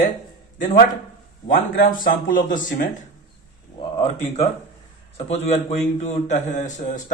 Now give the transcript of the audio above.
Then what? 1 gram sample of the cement or clinker. Suppose we are going to start.